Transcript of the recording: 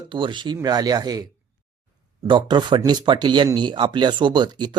वर्षी मिळाले आहे. डॉक्टर फडणीस पाटील यांनी आपल्यासोबत इतर.